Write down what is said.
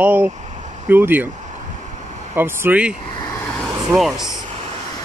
Tall building of 3 floors.